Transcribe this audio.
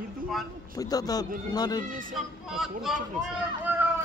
Păi da, dar n-are. Acolo ce vrei să faci?